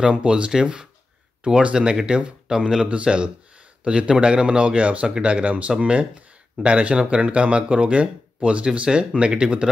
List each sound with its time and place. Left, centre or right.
0.1 s speech: right